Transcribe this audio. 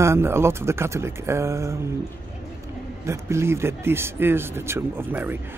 And a lot of the Catholic that believe that this is the tomb of Mary.